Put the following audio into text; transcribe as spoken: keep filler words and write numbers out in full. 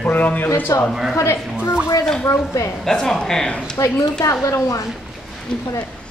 Put it on the other side. Mitchell, put it through where the rope is. That's on Pam. Like, move that little one and put it.